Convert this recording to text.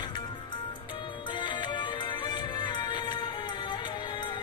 (no speech)